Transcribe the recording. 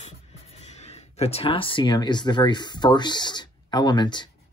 Potassium is the very first element.